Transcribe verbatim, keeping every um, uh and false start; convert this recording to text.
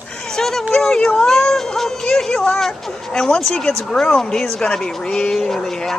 Show the world. There you are. How cute you are. And once he gets groomed, he's gonna be really handsome.